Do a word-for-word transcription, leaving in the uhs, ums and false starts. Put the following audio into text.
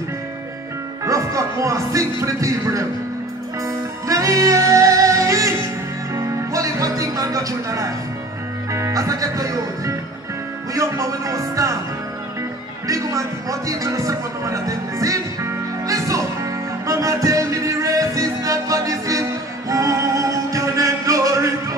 Rough cut more sing for the people them. What if one thing man got you in life? As I get to youth, we young but we know stand. Big man, more teacher the second mama tell me, see? Listen, mama tell me the race is not for the swift. Who can endure it?